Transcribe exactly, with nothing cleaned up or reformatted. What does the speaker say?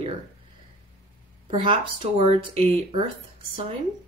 Perhaps towards a earth sign.